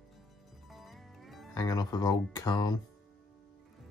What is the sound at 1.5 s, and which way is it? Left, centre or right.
Speech, centre.